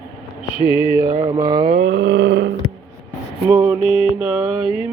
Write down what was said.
সে আমার মনে নাই।